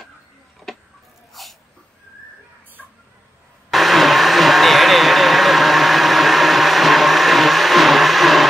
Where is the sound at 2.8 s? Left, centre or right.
Centre.